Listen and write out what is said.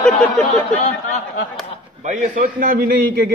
भाई ये सोचना भी नहीं कि।